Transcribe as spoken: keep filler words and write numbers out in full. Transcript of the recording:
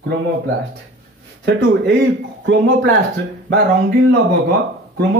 କ୍ରୋମୋପ୍ଲାଷ୍ଟ। ସେଠୁ ଏଇ କ୍ରୋମୋପ୍ଲାଷ୍ଟ ବା ରଙ୍ଗୀନ ଲବକ କ୍ରୋମୋ।